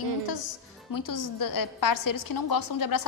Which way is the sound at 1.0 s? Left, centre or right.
Left.